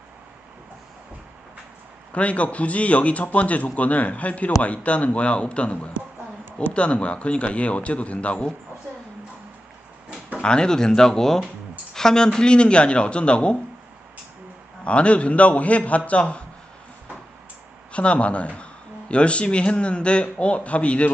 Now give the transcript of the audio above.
그러니까 굳이 여기 첫 번째 조건을 할 필요가 있다는 거야, 없다는 거야? 없다는 거. 없다는 거야. 그러니까 얘 어째도 된다고? 없애야 된다. 안 해도 된다고? 하면 틀리는 게 아니라 어쩐다고? 안 해도 된다고. 해봤자 하나 많아요. 네. 열심히 했는데 어, 답이 이대로.